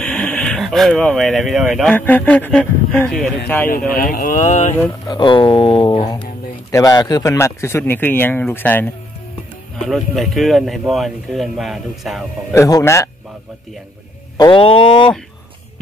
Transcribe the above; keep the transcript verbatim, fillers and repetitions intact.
โอ้ยว่าไปแล้วพี่น้องเนาะ ชื่อลูกชายอยู่ตัวนี้ โอ้ย โอ้ แต่ว่าคือเพิ่นมักสุดๆนี่คืออิหยังลูกชายนะ รถไปเคลื่อนให้บอนเคลื่อนมาลูกสาวของ เอ้ยหกนะ บ่บ่เตียงเพิ่น โอ้